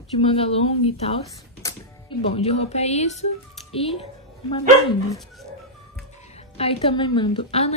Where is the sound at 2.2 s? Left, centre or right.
Centre.